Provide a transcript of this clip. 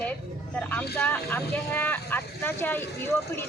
तर आमच्या ह्या आत्ताच्या युवा पिढी.